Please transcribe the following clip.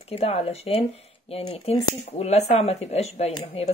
كده علشان يعني تمسك واللسعة ما تبقاش باينة هي.